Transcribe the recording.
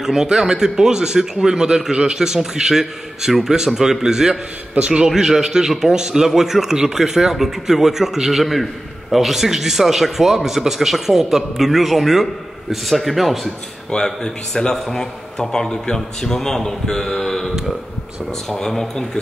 Commentaires, mettez pause, essayez de trouver le modèle que j'ai acheté sans tricher, s'il vous plaît, ça me ferait plaisir. Parce qu'aujourd'hui, j'ai acheté, je pense, la voiture que je préfère de toutes les voitures que j'ai jamais eues. Alors je sais que je dis ça à chaque fois, mais c'est parce qu'à chaque fois, on tape de mieux en mieux, et c'est ça qui est bien aussi. Ouais, et puis celle-là, vraiment, t'en parles depuis un petit moment, donc on se rend vraiment compte que